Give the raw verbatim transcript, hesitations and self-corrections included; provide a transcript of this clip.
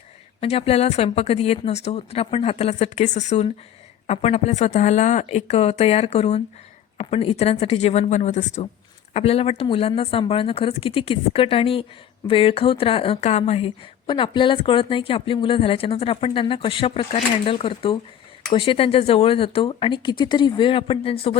म्हणजे आपल्याला स्वयंपाक कधी येत नसतो, तर आपण हाताला चटके सोसून, आपण आपल्या स्वतःला एक तयार करून आपण इतरांसाठी जेवण बनवत असतो. आपल्याला वाटतं मुलांना सांभाळणं खरंच किती किचकट आणि वेळखाऊ त्रा काम आहे, पण आपल्यालाच कळत नाही की आपली मुलं झाल्याच्यानंतर आपण त्यांना कशा प्रकारे हँडल करतो, कसे त्यांच्या जवळ जातो आणि कितीतरी वेळ आपण त्यांच्यासोबत.